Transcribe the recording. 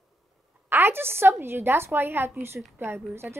I just subbed you. That's why you have 3 subscribers.